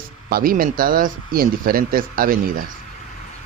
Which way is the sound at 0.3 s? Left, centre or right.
Right.